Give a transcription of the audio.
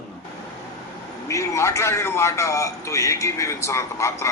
మీరు మాట్లాడిన మాటతో ఏకీభవించినంత మాత్రం.